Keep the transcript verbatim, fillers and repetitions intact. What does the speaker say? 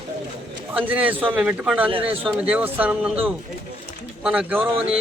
ఆంజనేయ స్వామి, మిట్టబండ ఆంజనేయ స్వామి దేవస్థానం నందు మన గౌరవనీయ.